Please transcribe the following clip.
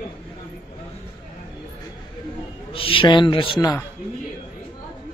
शयन रचना।